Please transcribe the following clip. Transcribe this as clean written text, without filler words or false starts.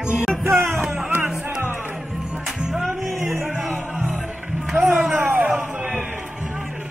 ¡Avanza! ¡Camina!